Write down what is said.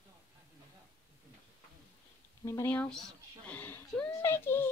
Anybody else? Maggie!